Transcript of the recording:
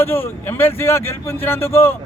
రోజు ఎమ్మెల్సీగా గెలిపించినందుకు.